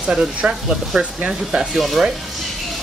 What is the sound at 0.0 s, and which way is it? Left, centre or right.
Speech, right.